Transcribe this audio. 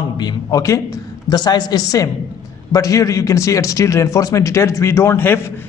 Beam. Okay, the size is same, but here you can see at steel reinforcement details we don't have.